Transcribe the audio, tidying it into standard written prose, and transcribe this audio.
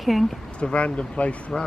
It's a random place to have.